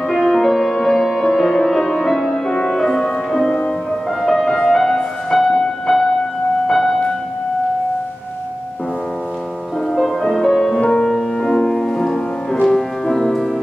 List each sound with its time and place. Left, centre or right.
0.1 s music: centre
6.7 s music: centre
9.9 s music: centre
10.8 s music: left
11.1 s music: centre